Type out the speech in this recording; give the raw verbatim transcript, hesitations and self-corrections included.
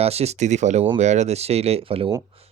രാശിസ്ഥിതി ഫലവും വ്യാഴദശയിലെ ഫലവും.